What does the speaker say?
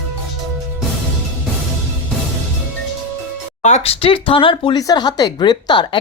Park street থানার পুলিশের হাতে গ্রেপ্তার।